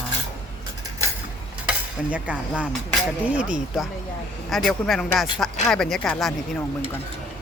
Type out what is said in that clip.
บรรยากาศร้านก็ดีดีตัว อ่ะเดี๋ยวคุณแม่น้องดาถ่ายบรรยากาศร้านให้พี่น้องเบิ่งก่อน